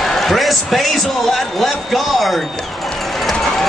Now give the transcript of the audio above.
Chris Basil at left guard.